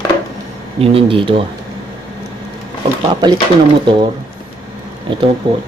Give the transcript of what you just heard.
Yung nandito. Pagpapalit ko ng motor, ito po.